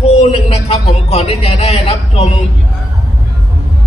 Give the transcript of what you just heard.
ครู่หนึ่งนะครับผมก่อนที่จะได้รับชม